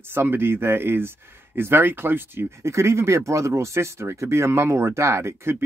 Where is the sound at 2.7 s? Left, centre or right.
Right.